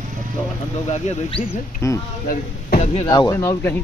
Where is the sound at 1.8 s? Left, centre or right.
Centre.